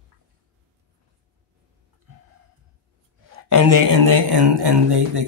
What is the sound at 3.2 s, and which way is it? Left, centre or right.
A man's voice, right.